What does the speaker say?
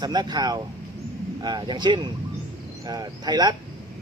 สำนักข่าว อย่างเช่น ไทยรัฐ